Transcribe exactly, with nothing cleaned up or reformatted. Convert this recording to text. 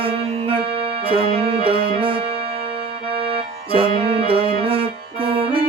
ചന്ദന ചന്ദന കുളി.